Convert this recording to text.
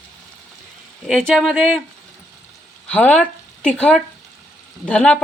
याच्यामध्ये हळद, तिखट, धना.